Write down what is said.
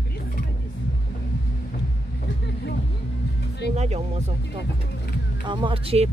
Fú, nagyon mozogtok. A Marcsi.